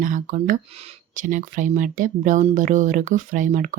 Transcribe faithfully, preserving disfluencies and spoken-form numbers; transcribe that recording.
ಹಾಕ್ಕೊಂಡು ಚೆನ್ನಾಗಿ ಫ್ರೈ ಮಾಡಿದೆ. ಬ್ರೌನ್ ಬರೋವರೆಗೂ ಫ್ರೈ ಮಾಡ್ಕೊಂಡು.